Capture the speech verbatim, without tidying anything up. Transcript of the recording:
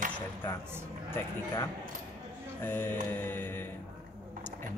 Scelta tecnica. Eh, è